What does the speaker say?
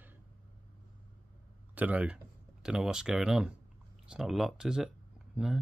Don't know what's going on. It's not locked, is it? No.